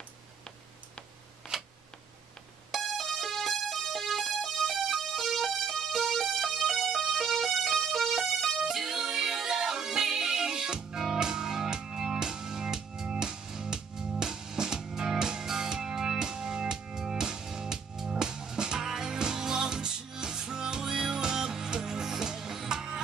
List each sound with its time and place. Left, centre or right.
1.5 s camera: centre
2.7 s music: centre